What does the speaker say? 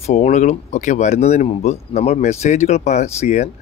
ഫോണുകളും ഒക്കെ വരുന്നതിന് മുമ്പ് നമ്മൾ മെസ്സേജുകൾ പാസ് ചെയ്യാൻ.